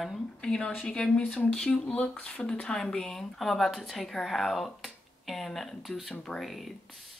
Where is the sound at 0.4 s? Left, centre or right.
Centre.